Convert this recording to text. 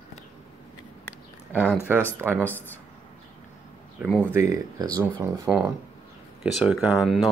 And first I must remove the zoom from the phone. Okay, so you can know